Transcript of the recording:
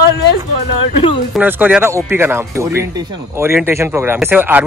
Always follow rules. उन्होंने उसको दिया था ओपी का नाम, ओरिएंटेशन प्रोग्राम। जैसे आर्मी।